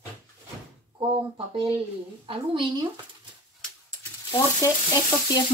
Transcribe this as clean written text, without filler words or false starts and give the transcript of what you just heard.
con papel aluminio, porque esto sí es